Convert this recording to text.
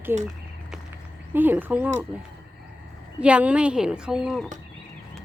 กิน ไม่เห็นเขางอกเลย ยังไม่เห็นเขางอก